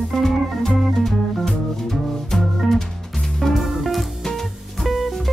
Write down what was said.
(no speech)